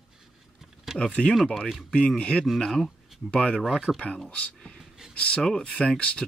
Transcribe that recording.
of the unibody being hidden now by the rocker panels. So thanks to